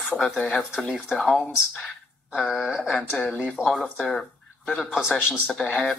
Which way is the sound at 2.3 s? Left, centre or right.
Centre.